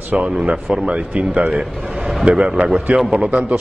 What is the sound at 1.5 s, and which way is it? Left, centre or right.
Speech, centre.